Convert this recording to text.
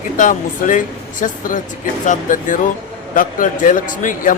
ಗೀತಾ ಮುಸಳೆ, ಶಸ್ತ್ರಚಿಕಿತ್ಸಾ ತಜ್ಞರು, doctor Jayalakshmi M.